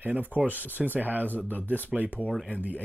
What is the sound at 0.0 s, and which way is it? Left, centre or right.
Speech, right.